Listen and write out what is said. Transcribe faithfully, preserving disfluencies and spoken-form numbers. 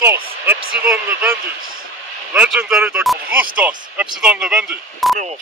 Epsilon Levendis. Legendary dog Augustus Epsilon Levendi.